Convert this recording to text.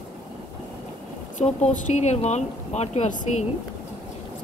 So posterior wall, what you are seeing.